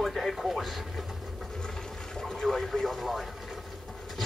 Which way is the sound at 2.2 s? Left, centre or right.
Centre.